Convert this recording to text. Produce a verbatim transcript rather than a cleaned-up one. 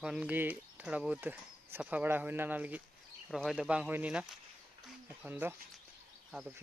ᱠᱷᱚᱱ ᱜᱮ ᱛᱷᱚᱲᱟ ᱵᱚᱦᱩᱛ ᱥᱟᱯᱷᱟ ᱵᱟᱲᱟ ᱦᱩᱭᱱᱟ, ᱚᱱᱟ ᱞᱟᱹᱜᱤᱫ ᱨᱚᱦᱚᱭ ᱫᱚ ᱵᱟᱝ ᱦᱩᱭ ᱞᱮᱱᱟ ᱮᱠᱷᱚᱱ ᱫᱚ᱾ ᱟᱫᱚ।